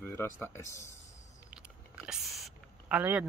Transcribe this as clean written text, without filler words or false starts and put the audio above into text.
Wyrasta S. S. Ale jedno.